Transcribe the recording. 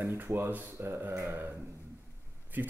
It was 50.